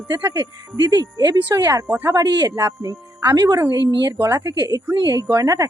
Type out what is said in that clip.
থাকে, দিদি এ বিষয়ে আর কথা বাড়িয়ে লাভ নেই, আমি বরং এই মেয়ের গলা থেকে এখনই এই গয়নাটা